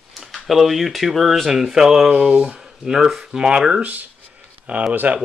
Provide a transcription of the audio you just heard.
Hello YouTubers and fellow Nerf modders. I was at